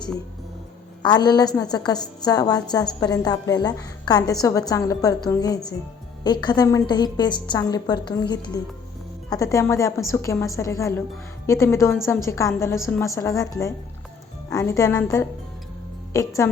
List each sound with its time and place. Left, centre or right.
1.0 s a woman's voice: centre